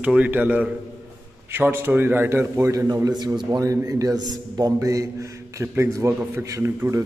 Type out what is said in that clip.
Storyteller, short story writer, poet and novelist. He was born in India's Bombay. Kipling's work of fiction included